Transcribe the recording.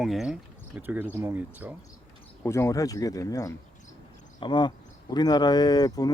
이쪽에도 구멍이 있죠. 고정을 해주게 되면 아마 우리나라의 분은